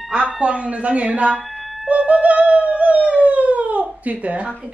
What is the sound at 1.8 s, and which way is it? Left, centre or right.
Howl, right.